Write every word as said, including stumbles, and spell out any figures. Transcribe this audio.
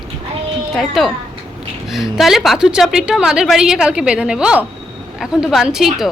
তাই তো? তাহলে পাথর চাপড়িটা মাদের বাড়ি গিয়ে কালকে বেঁধে নেবো, এখন তো বানছিই তো।